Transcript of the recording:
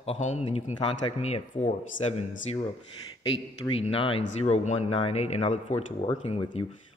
a home, then you can contact me at 470-839-0198, and I look forward to working with you.